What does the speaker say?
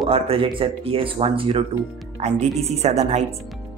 Our projects at PS 102 and DTC Southern Heights.